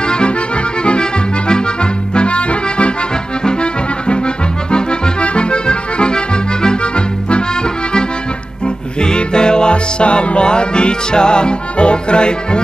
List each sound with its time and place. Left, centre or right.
0.0 s accordion: left
2.1 s music: left
4.6 s accordion: left
9.0 s music: left